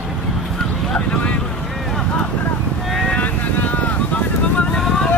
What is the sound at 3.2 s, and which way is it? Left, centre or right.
Vehicle, left.